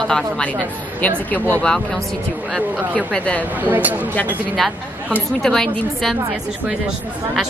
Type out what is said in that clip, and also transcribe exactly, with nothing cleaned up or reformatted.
Estava a filmar ainda. Viemos aqui ao Boa Bao, que é um sítio aqui ao pé da, do Teatro da Trindade. Come-se muito bem dim sums e essas coisas. Acho.